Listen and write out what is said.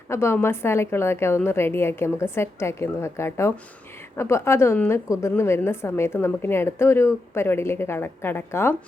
അപ്പോൾ ആ മസാലയ്ക്കുള്ളതൊക്കെ അതൊന്ന് റെഡിയാക്കി നമുക്ക് സെറ്റാക്കി ഒന്ന് വെക്കാം കേട്ടോ. അപ്പോൾ അതൊന്ന് കുതിർന്ന് വരുന്ന സമയത്ത് നമുക്കിനി അടുത്ത ഒരു പരിപാടിയിലേക്ക് കടക്കാം.